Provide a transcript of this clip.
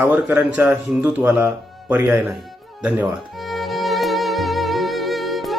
सावरकरांच्या हिंदुत्वाला पर्याय नाही. धन्यवाद.